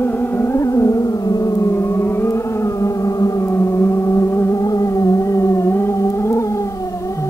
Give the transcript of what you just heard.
(no speech)